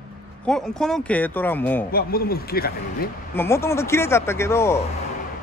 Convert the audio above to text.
この軽トラももともと綺麗かったけどね。まあもともと綺麗かったけど。